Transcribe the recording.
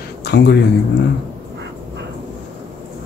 Ganglion이구나.